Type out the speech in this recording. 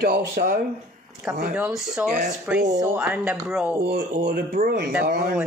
Dolso. Kape Dolso, espresso, and the brew. Or the brewing, our own.